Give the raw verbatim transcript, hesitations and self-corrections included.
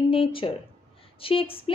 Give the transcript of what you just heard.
Nature. She explained.